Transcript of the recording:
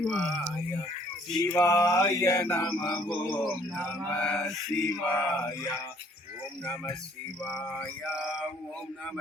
சிவாய நம ஓம் நம சிவாய. ஓம் நம சிவாய. ஓம் நம.